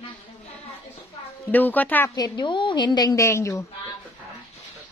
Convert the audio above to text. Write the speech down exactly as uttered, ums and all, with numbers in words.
ดูก็ท่าเผ็ดอยู่ เห็นแดงๆอยู่